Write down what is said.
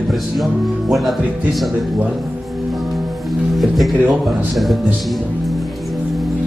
Depresión o en la tristeza de tu alma. Él te creó para ser bendecido.